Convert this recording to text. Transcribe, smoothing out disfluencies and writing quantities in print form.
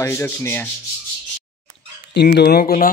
बाहर रखने हैं इन दोनों को ना।